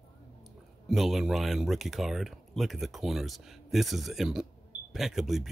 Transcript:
Nolan Ryan rookie card. Look at the corners. This is impeccably